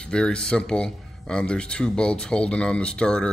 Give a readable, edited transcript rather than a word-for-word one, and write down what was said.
Very simple. There's two bolts holding on the starter.